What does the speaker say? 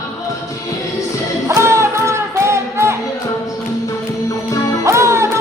하나, 둘, 셋, 넷. 하나,